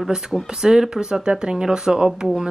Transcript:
Bestekompiser, pluss at jeg trenger også å bo med